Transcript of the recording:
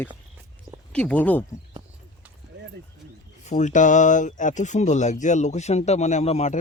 কি বলবো, ফুলটা এত সুন্দর লাগছে। আর লোকেশনটা মানে আমরা মাঠের।